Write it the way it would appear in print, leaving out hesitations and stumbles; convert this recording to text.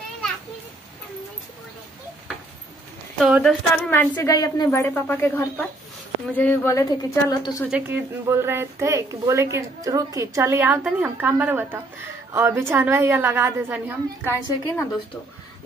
तो दोस्तों अभी मानसी गई अपने बड़े पापा के घर पर। मुझे भी बोले थे कि चलो, तो सोचे कि बोल रहे थे कि बोले कि रुकी चले आओ तनी हम काम बारे बता और बिछानवा ही लगा दे तनी हम, कैसे कि ना दोस्तों।